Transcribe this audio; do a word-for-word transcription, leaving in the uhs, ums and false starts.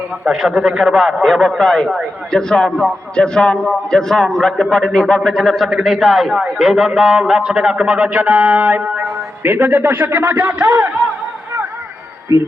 তার সাথে খেলোয়াড় এই অবস্থায় জেসন জেসন জেসন রাখতে পারেনি, বল পেয়েছে লেফট থেকে নিতাই। বীরগঞ্জ দল লেফট থেকে আক্রমণ রচনায়। বীরগঞ্জের দর্শক কি মাঠে আছে?